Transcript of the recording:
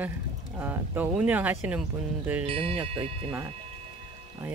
또 운영하시는 분들 능력도 있지만.